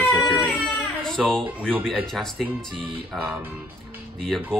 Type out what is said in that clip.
Surgery. So we will be adjusting the